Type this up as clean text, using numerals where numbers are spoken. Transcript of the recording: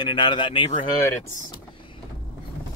In and out of that neighborhood. It's